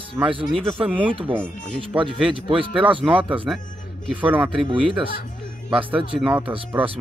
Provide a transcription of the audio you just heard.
Mas o nível foi muito bom. A gente pode ver depois pelas notas, né, que foram atribuídas, bastante notas próximas.